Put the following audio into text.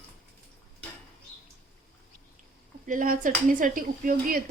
आपल्याला हा चटणीसाठी उपयोगी येतो.